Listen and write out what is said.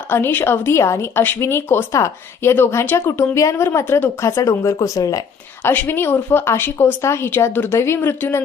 अनिश अवधिया आणि अश्विनी कोस्था या दोघांच्या कुटुंबियांवर मात्र दुःखाचा डोंगर कोसळलाय. अश्विनी उर्फ आशी कोस्था हिच्या दुर्दैवी मृत्यूनंतर.